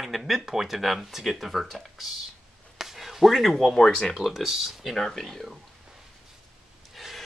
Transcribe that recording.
The midpoint of them to get the vertex. We're going to do one more example of this in our video.